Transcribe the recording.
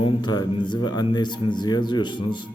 Doğum tarihinizi ve anne isminizi yazıyorsunuz.